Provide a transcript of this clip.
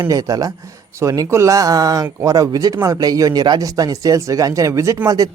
ಐತಲ್ಲ. ಸೊ ನಿಕುಲ್ಲ ಹೊರ ವಿಸಿಟ್ ಮಲ್ಪ್ಲೆ ಈ ಒಂಜಿ ರಾಜಸ್ಥಾನಿ ಸೇಲ್ಸ್. ಅಂಚನೆ ವಿಸಿಟ್ ಮಲ್ತಿ.